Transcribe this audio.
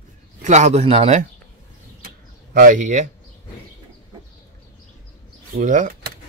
تلاحظ هنا هاي هي ولا.